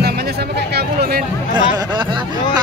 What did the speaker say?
Namanya sama kayak kamu loh, men.